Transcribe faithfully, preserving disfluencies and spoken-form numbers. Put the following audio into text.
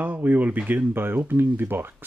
Now we will begin by opening the box.